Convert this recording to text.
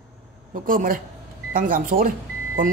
Nấu cơm ở đây, tăng giảm số đây. Còn.